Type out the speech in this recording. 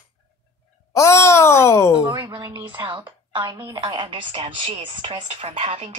Oh! Lori really needs help. I mean, I understand she is stressed from having